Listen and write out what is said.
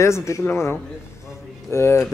Não tem problema não. É,